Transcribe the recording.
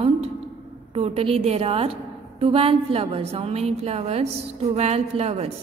Totally there are 12 flowers. How many flowers? 12 flowers.